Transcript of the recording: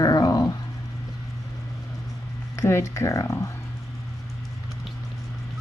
Girl. Good girl.